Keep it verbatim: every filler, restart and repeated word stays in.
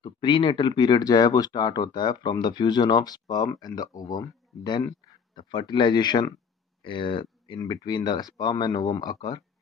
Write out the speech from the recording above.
तो pre natal period जो है वो start होता है from the fusion of sperm and the ovum, then the fertilization in between the sperm and ovum occur.